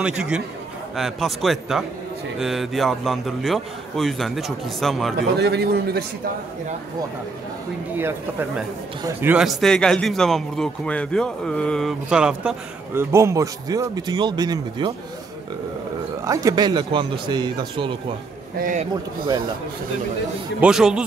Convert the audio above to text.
Sonraki gün Pasquetta diye adlandırılıyor. O yüzden de çok insan var diyor. Ma quando io venivo in università era vuota, quindi era tutta per me. Üniversiteye geldiğim zaman burada okumaya diyor, bu tarafta bomboştu diyor. Bütün yol benim mi diyor. Anche bella quando sei da solo qua. È molto più bella, secondo me. Boş olduğu